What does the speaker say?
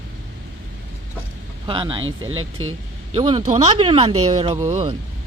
파나인 셀렉트. 요거는 도나빌만 돼요, 여러분.